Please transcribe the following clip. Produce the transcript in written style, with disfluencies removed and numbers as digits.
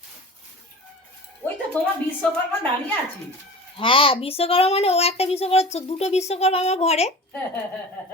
ওই তো তোমার বিশ্বকর্মা দাঁড়িয়ে আছে। হ্যাঁ, বিশ্বকর্মা মানে ও একটা বিশ্বকর্মা, দুটো বিশ্বকর্মা আমার ঘরে।